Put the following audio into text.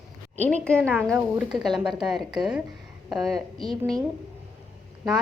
இன்றைக்கு நாங்கள் ஊருக்கு கிளம்புறதா இருக்குது. ஈவினிங்.